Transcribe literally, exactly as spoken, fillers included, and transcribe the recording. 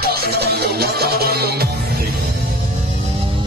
(no speech)